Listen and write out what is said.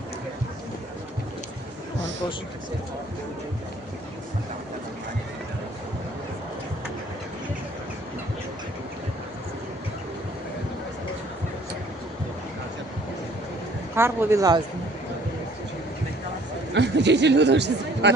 Вон тоже. Карлові Лазні. Тетя Люда вже.